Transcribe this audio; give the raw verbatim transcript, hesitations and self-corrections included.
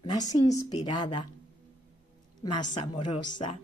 más inspirada, más amorosa.